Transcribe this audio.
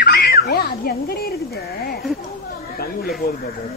ஏ, அது எங்கடி இருக்குது? தண்ணி உள்ள போகுது பாப்பா.